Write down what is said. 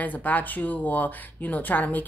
About you, or, you know, trying to make